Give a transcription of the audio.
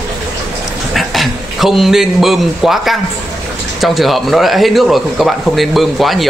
Không nên bơm quá căng. Trong trường hợp nó đã hết nước rồi, các bạn không nên bơm quá nhiều.